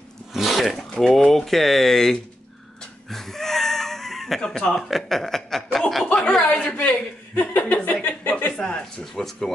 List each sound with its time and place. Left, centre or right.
0.3 s zipper: centre
0.8 s speech: centre
1.1 s speech: centre
3.1 s a sound: centre
4.8 s speech: centre
6.3 s speech: left
9.0 s speech: centre